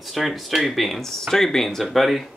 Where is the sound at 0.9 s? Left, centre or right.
Centre.